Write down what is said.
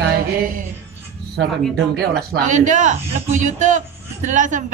Iki serendeng ke oleh selawe. Ayo, Nduk, mlebu YouTube. Delok.